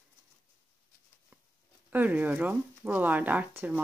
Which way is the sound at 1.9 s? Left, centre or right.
Right.